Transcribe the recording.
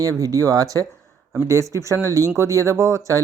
Video আছে, আমি ডেসক্রিপশানে লিঙ্কও দিয়ে দেবো, চাইলে।